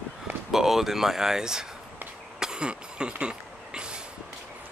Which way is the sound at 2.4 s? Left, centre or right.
Centre.